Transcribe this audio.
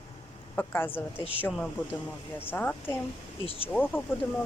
Показувати, що ми будемо в'язати і з чого будемо.